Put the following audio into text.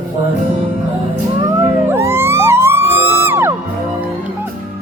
ฝันไป